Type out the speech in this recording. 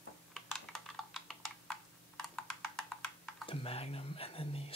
The Magnum and then the